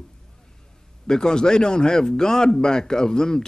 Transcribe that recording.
Because they don't have God back of them.